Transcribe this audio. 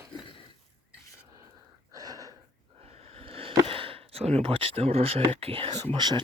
Самі бачите, урожай який сумасшедший.